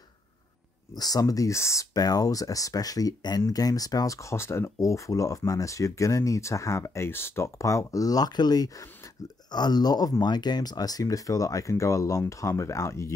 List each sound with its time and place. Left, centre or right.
0.9 s speech: left
2.0 s speech: left
3.4 s speech: left
9.5 s speech: left
10.2 s speech: left